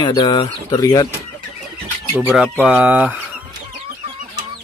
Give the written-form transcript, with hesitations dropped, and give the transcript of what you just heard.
Ada terlihat beberapa.